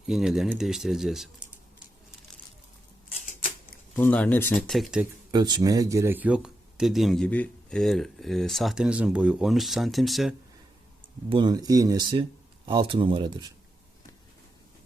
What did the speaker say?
İğnelerini değiştireceğiz. Bunların hepsini tek tek ölçmeye gerek yok. Dediğim gibi eğer sahtenizin boyu 13 santimse bunun iğnesi 6 numaradır.